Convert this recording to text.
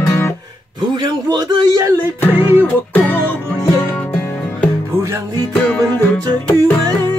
不让我的眼泪陪我过夜，不让你的吻留着余味。